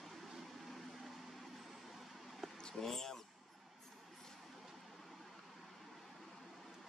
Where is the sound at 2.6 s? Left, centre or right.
Centre.